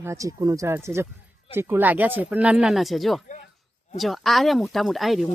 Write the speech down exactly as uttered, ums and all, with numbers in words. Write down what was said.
આ ચીકુનું ઝાડ છે. જો, ચીકુ લાગ્યા છે પણ નાના નાના છે. જો જો, આ રહ્યા મોટા મોટા, આ રહ્યું.